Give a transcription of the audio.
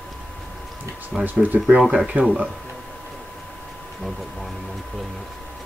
It's nice move. Did we all get a kill there? I got one and one clean up.